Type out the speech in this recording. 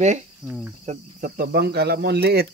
Sa tubang kala mo ang liit.